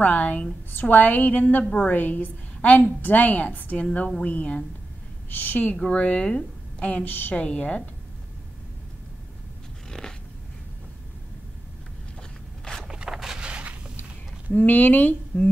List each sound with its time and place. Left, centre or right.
0.0 s a woman's voice: left
0.7 s a woman's voice: left
1.6 s a woman's voice: centre
1.9 s a woman's voice: left
5.3 s a woman's voice: left
9.8 s a sound: centre
12.2 s a sound: centre
12.8 s boat: centre
13.4 s a sound: right
14.5 s a woman's voice: left